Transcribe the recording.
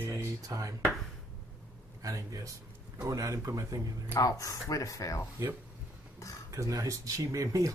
Time. I didn't guess. Oh, no, I didn't put my thing in there. Oh, way to fail. Yep. Because now she made me.